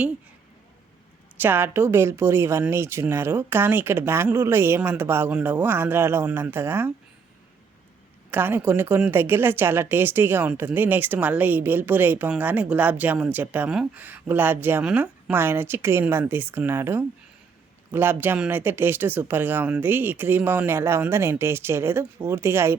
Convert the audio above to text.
చాటు, బేల్పూరి ఇవన్నీ ఇచ్చున్నారు. కానీ ఇక్కడ బెంగళూరులో ఏమంత బాగుండవు ఆంధ్రాలో ఉన్నంతగా. కానీ కొన్ని కొన్ని దగ్గరలో చాలా టేస్టీగా ఉంటుంది. నెక్స్ట్ మళ్ళీ ఈ బేల్పూరి అయిపోగానే గులాబ్ జామున్ చెప్పాము. గులాబ్ జామున్ మా ఆయన వచ్చి క్రీమ్ బన్ తీసుకున్నాడు. గులాబ్ జామున్ అయితే టేస్ట్ సూపర్గా ఉంది. ఈ క్రీమ్ బన్ ఎలా ఉందో నేను టేస్ట్ చేయలేదు. పూర్తిగా.